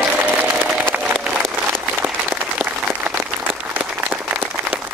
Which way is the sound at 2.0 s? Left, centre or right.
Right.